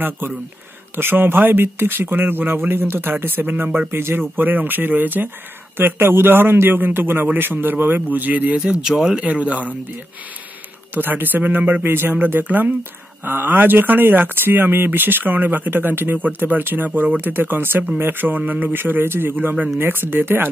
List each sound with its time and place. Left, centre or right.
0.9 s speech: right
3.9 s speech: right
4.4 s speech: right; by 9.2 s centre
9.2 s speech: right
11.0 s speech: right